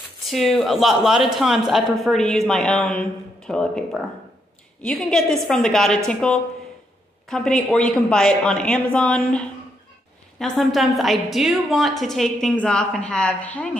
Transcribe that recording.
A lot of times I prefer to use my own toilet paper. You can get this from the Gotta Tinkle company, or you can buy it on Amazon. Now sometimes I do want to take things off and have hanging.